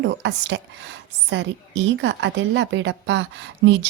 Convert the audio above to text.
ಅಷ್ಟೆ. ಸರಿ, ಈಗ ಅದೆಲ್ಲ ಬೇಡಪ್ಪ. ನಿಜ.